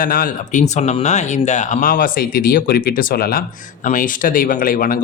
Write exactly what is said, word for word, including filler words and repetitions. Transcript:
நாள் அப்படின்னு சொன்னோம்னா இந்த அமாவாசை திதியை குறிப்பிட்டு சொல்லலாம். நம்ம இஷ்ட தெய்வங்களை வணங்கும்.